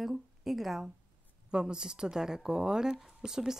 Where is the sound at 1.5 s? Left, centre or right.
Centre.